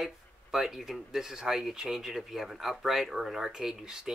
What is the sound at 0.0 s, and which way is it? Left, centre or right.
Speech, centre.